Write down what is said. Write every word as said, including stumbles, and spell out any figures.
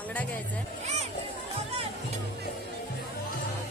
बांगडा घ्यायचा आहे.